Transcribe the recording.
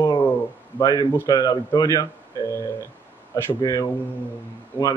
Va a ir en busca de la victoria. Acho que uma.